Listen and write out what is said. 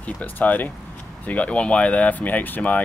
Keep it as tidy. So you got your one wire there from your HDMI